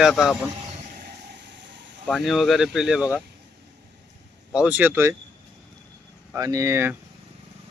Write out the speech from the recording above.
आता आपण पाणी वगैरे पिले बघा, पाऊस येतोय आणि.